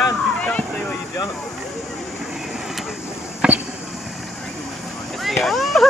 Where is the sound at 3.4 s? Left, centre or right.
Right.